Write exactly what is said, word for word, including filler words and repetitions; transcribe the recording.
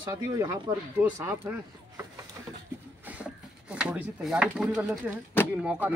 साथियों यहाँ पर दो सांप हैं, तो थोड़ी सी तैयारी पूरी कर लेते हैं क्योंकि मौका।